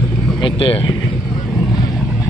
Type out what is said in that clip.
Right there.